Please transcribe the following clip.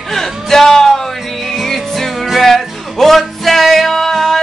Don't need to rest. What say.